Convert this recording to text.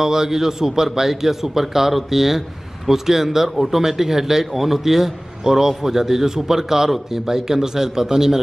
होगा कि जो सुपर बाइक या सुपर कार होती हैं उसके अंदर automatic headlight on होती है और ऑफ हो जाती है। जो सुपर कार होती है, बाइक के अंदर शायद पता नहीं, मेरे।